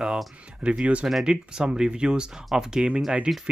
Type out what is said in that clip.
reviews. When I did some reviews of gaming, I did